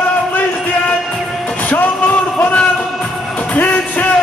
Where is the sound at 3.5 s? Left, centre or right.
Left.